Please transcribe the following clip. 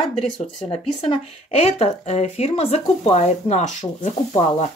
Адрес, вот все написано. Эта фирма закупала.